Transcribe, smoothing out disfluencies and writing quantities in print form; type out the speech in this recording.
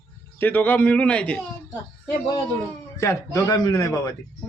ते दोघा मिळून आहे ते. हे बोला थोडं. चल, दोघा मिळून आहे बाबा ते.